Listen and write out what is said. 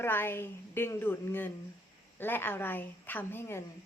อะไรดึงดูดเงิน และอะไรทำให้เงิน